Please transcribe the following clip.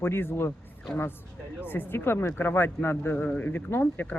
Порізало у нас все стіклами, кровать над вікном, якраз.